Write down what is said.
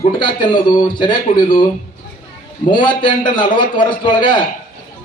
ಗುಟ್ಕಾ ತಿನ್ನೋದು, ಸೆರೆ ಕುಡಿಯೋದು. 38-40 ವರ್ಷದೊಳಗ.